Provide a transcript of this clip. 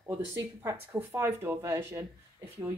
or the super practical 5-door version if you're